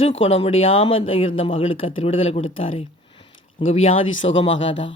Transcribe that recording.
குணமுடியாமல் இருந்த மகளுக்கு கர்த்தர் விடுதலை கொடுத்தாரே. உங்கள் வியாதி சுகமாகாதா?